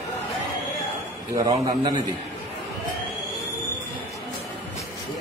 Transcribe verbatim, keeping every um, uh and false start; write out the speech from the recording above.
ఇక రౌండ్ అందరినీ.